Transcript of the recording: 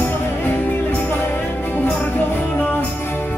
Mielenvikainen niinku Maradona.